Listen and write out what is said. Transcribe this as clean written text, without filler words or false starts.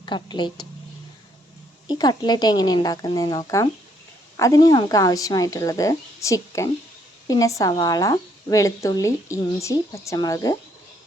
Cutlet. ഈ cutlet എങ്ങനെ ഉണ്ടാക്കുന്നതെന്ന് നോക്കാം. അതിന് നമുക്ക് ആവശ്യമായിട്ടുള്ളത് ചിക്കൻ, പിന്നെ സവാള, വെളുത്തുള്ളി, ഇഞ്ചി, പച്ചമുളക്.